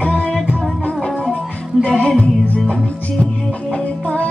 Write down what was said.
दहलीज ऊंची है ये।